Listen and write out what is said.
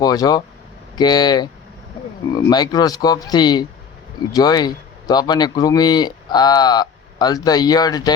છો કે માઇક્રોસ્કોપથી જોઈ તો આપણને કૃમિ આ હાલતા ઈયળ.